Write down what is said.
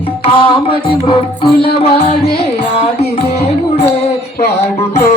ఆమది మృక్కుల వాడే ఆది దేవుడే వాడు.